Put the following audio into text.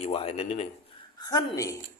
Y นั่นนิดหนึ่ง honey.